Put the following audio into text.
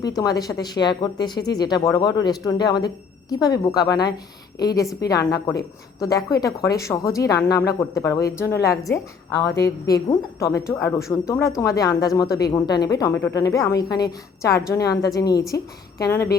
তোমাদের সাথে শেয়ার করতে এসেছি, যেটা বড় বড় রেস্টুরেন্টে আমাদের কীভাবে বোকা বানায় এই রেসিপি রান্না করে। তো দেখো, এটা ঘরে সহজেই রান্না আমরা করতে পারবো। এর জন্য লাগছে আমাদের বেগুন, টমেটো আর রসুন। তোমরা তোমাদের আন্দাজ মতো বেগুনটা নেবে, টমেটোটা নেবে। আমি এখানে চারজনে আন্দাজে নিয়েছি, কেননা।